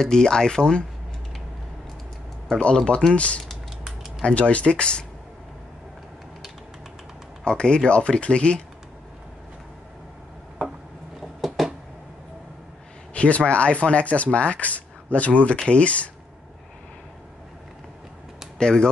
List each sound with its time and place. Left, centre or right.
0.0 s speech: centre
2.6 s speech: centre
7.4 s speech: centre
11.1 s a sound: centre
13.1 s speech: left
18.6 s speech: centre